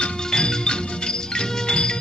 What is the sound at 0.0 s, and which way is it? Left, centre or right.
Music, left.